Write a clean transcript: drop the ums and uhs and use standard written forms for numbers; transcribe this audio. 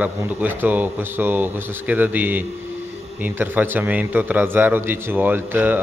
Appunto questa scheda di interfacciamento tra 0 e 10 volt.